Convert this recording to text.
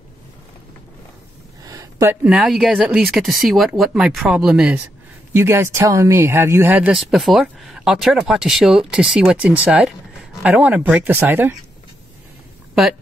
But now you guys at least get to see what my problem is. You guys telling me, have you had this before? I'll tear it apart to see what's inside. I don't want to break this either. But